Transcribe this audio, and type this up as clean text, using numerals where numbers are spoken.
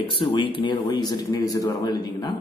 X ஒய்க்கு நேர் Y, இசட்டுக்கு நேர் இசட் வர மாதிரி எழுதிங்கன்னா.